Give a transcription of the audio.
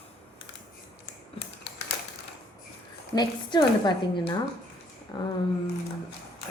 next வந்து பார்த்திங்கன்னா